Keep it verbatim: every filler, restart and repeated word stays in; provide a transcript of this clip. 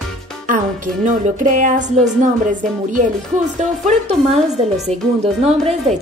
Aunque no lo creas, los nombres de Muriel y Justo fueron tomados de los segundos nombres de